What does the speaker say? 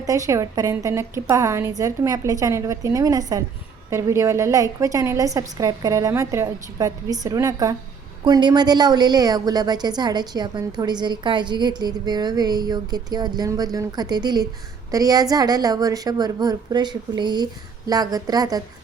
तर शेवटपर्यंत नक्की पहा आणि जर तुम्ही आपल्या चॅनेलवरती नवीन असाल तर व्हिडिओला लाईक व चॅनेलला सबस्क्राईब करायला मात्र अजिबात विसरू नका. कुंडीमध्ये लावलेल्या या गुलाबाच्या झाडाची आपण थोडी जरी काळजी घेतली, वेळोवेळी योग्य ती अदलून बदलून खते दिलीत तर या झाडाला वर्षभर भरपूर अशी फुलेही लागत राहतात.